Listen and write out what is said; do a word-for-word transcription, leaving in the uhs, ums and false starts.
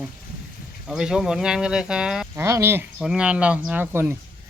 เอาไปชมผลงานกันเลยครับอ้าวนี่ผลงานเรานะครับคนนี่